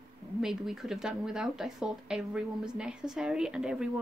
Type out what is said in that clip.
maybe we could have done without. I thought everyone was necessary and everyone